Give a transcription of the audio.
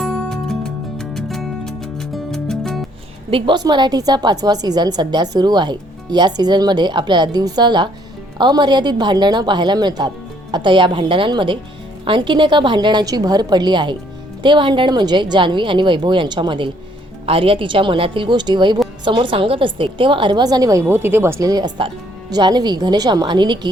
Big boss मराठीचा पाचवा season सध्या सुरू आहे. या सीझनमध्ये आपल्याला दिवसाला अमर्यादित भांडणं पाहायला मिळतात. आता या भांडणांमध्ये आणखीन एका भांडणाची भर पडली आहे. ते भांडण म्हणजे जान्हवी आणि वैभव यांच्यामधील. आर्या तिच्या मनातील गोष्टी वैभव समोर सांगत असते, तेव्हा अरबाज आणि वैभव तिथे बसलेले असतात. जान्हवी, घनश्याम आणि निकी.